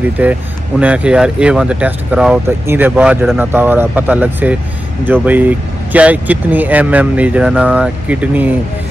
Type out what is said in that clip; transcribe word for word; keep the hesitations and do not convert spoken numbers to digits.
ते उन्हें आखेआ यार एह् बंद टेस्ट कराओ, तो इंदे बाद जेह्ड़ा ना तां पता लगसे जो भाई क्या कितनी एम एम दी जेह्ड़ा ना किडनी।